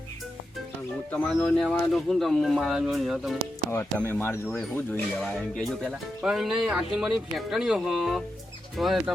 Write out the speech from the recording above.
હું તમારા જોડે લેવા તો શું તમે મારા જોડે લ્યો તમે? હવે તમે માર જોડે શું જોઈ લેવા એમ કેજો પેલા. પણ એમ નહીં, આટલી મારી ફેક્ટરીઓ હો તો.